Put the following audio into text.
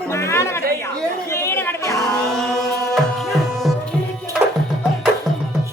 மான கடுமையா? ஈன கடுமையா?